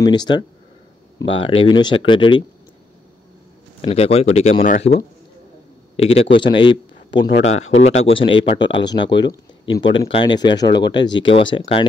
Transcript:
Minister বা revenue secretary এনেকৈ কয়। গতিকে মনত ৰাখিব এইকেইটা কুৱেশ্যন। এই 15টা 16টা কুৱেশ্যন এই পাৰ্টত আলোচনা কৰিলোঁ। ইম্পৰ্টেণ্ট কাৰেণ্ট এফেয়াৰ্ছৰ লগতে জিকেও আছে। কাৰেণ্ট।